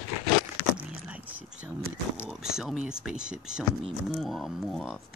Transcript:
Show me a lightship, show me an orb, show me a spaceship, show me more, more.